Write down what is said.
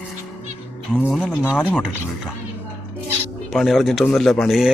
മൂന്നല്ല 4 മുട്ട ഇട്ടിട്ടുണ്ട് കേട്ടോ. പണി അറിഞ്ഞിട്ടൊന്നുമല്ല, പണി.